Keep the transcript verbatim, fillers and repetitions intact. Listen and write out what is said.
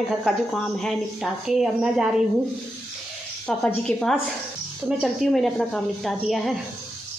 घर का जो काम है निपटा के अब मैं जा रही हूँ पापा जी के पास। तो मैं चलती हूँ, मैंने अपना काम निपटा दिया है।